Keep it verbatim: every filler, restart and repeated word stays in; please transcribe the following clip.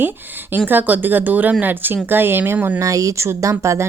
ఇంకా కొద్దిగా దూరం నడిచి ఇంకా ఏమేమి ఉన్నాయి చూద్దాం పదండి.